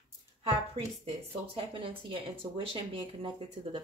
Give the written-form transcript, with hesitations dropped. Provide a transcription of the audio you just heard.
High Priestess. So tapping into your intuition, being connected to the